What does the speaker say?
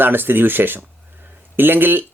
അതാണ് സ്ഥിതിവിശേഷം. ഇല്ലെങ്കിൽ